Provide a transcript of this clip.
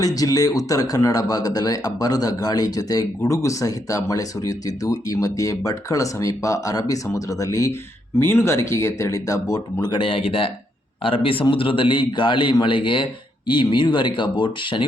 ಜಿಲ್ಲೆ ಉತ್ತರ ಕನ್ನಡ ಭಾಗದಲ್ಲಿ ಅಬ್ಬರದ ಗಾಳಿ ಜೊತೆ ಗುಡುಗು ಸಹಿತ ಮಳೆ ಸುರಿಯುತ್ತಿದ್ದು, ಈ ಮಧ್ಯೆ ಭಟ್ಕಳ ಸಮೀಪ ಅರಬ್ಬಿ ಸಮುದ್ರದಲ್ಲಿ ಮೀನುಗಾರಿಕೆಗೆ ತೆರಳಿದ್ದ ಬೋಟ್ ಮುಳುಗಡೆಯಾಗಿದೆ. ಅರಬ್ಬಿ ಸಮುದ್ರದಲ್ಲಿ ಗಾಳಿ ಮಳೆಗೆ ಈ ಮೀನುಗಾರಿಕಾ ಬೋಟ್.